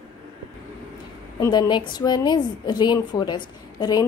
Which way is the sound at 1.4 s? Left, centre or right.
Centre.